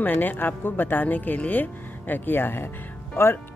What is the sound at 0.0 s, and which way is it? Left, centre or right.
Speech, left.